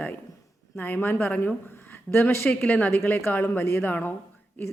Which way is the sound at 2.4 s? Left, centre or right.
Left.